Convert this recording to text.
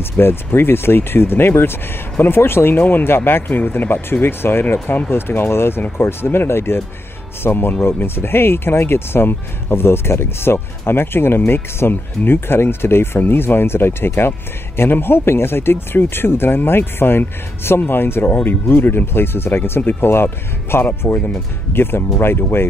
Beds previously to the neighbors, but unfortunately no one got back to me within about 2 weeks, so I ended up composting all of those. And of course, the minute I did, someone wrote me and said, hey, can I get some of those cuttings? So I'm actually going to make some new cuttings today from these vines that I take out, and I'm hoping as I dig through too that I might find some vines that are already rooted in places that I can simply pull out, pot up for them, and give them right away.